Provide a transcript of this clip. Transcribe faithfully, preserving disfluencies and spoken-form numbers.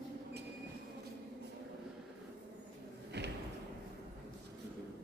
(no speech)